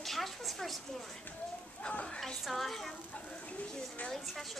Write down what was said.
Cash was first born, I saw him. He was really special.